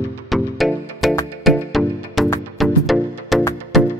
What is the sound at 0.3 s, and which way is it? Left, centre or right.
Music, centre.